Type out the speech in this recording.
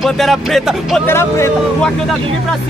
Pantera Preta, Pantera Preta, Wakanda vive pra